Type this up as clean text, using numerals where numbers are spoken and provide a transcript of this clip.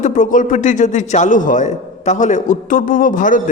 প্রকল্পটি যদি চালু হয়, তাহলে উত্তর পূর্ব ভারতে।